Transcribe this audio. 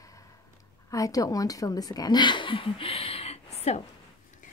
I don't want to film this again. So.